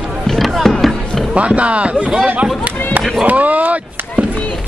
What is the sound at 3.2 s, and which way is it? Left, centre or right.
Speech, right.